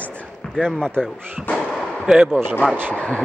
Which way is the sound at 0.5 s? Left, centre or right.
Centre.